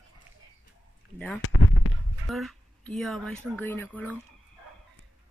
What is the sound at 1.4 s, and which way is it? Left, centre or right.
Fireworks, left.